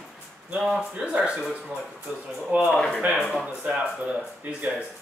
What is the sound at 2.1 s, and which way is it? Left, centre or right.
Speech, right.